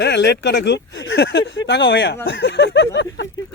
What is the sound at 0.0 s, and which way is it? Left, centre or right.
Speech, left.